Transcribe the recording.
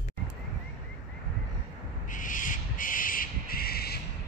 (no speech)